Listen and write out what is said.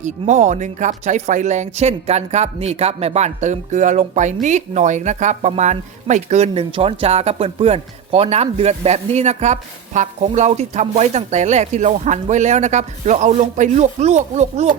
อีกหม้อหนึ่งครับใช้ไฟแรงเช่นกันครับนี่ครับแม่บ้านเติมเกลือลงไปนิดหน่อยนะครับ ประมาณไม่เกิน 1 ช้อนชาครับเพื่อนๆพอน้ำเดือดแบบนี้นะครับ ผักของเราที่ทำไว้ตั้งแต่แรกที่เราหั่นไว้แล้วนะครับ เราเอาลงไปลวกลวกลวกลวก